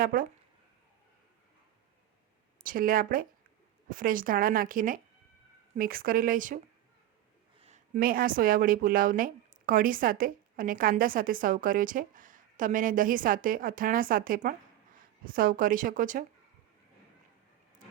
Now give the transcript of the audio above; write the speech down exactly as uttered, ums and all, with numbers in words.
આપણો. છેલ્લે આપણે ફ્રેશ ધાણા નાખીને મિક્સ કરી લઈશું. મેં આ સોયાવડી પુલાવને કઢી સાથે અને કાંદા સાથે સર્વ કર્યો છે. તમે એને દહીં સાથે, અથાણા સાથે પણ સર્વ કરી શકો છો.